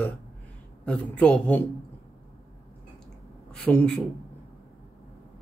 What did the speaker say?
那种作风，松树。